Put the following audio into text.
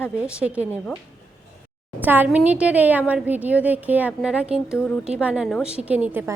ভাবে সেঁকে নেব। 4 মিনিটের এই আমার ভিডিও দেখে আপনারা কিন্তু রুটি বানানো শিখে নিতে পারেন।